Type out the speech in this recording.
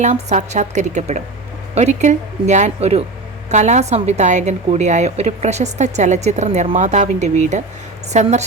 സാക്ഷാത്കരിക്കപ്പെടും. ഒരിക്കൽ ഞാൻ ഒരു കലാസംവിധായകൻ കൂടിയായ ഒരു പ്രശസ്ത ചലച്ചിത്ര നിർമ്മാതാവിന്റെ വീട്.